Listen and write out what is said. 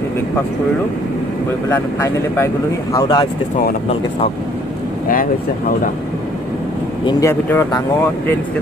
Breakfast কৰিলোঁ, কৰি পেলাই আমি ফাইনেলি পাই গ'লোহি হাওৰা ষ্টেচন। আপোনালোকে চাওক, এয়াই হৈছে হাওৰা, ইণ্ডিয়াৰ ভিতৰত ডাঙৰ ট্ৰেইন।